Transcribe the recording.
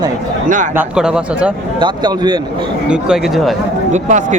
নাই? না। দাঁত কটা বাচ্চা? দাঁত কেবল জুয়ে না। দুধ কয় কেজি হয়? দুধ 5 কেজি।